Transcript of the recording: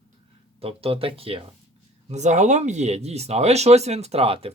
Тобто таке. Ну, загалом є, дійсно, але щось він втратив.